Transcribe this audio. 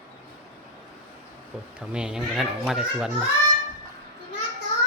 โอ้ เฒ่าแม่ยังบ่ทันออกมาแต่สวน